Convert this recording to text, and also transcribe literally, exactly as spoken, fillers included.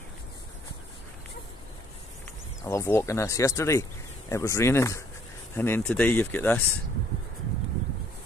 I love walking this. Yesterday it was raining, and then today you've got this.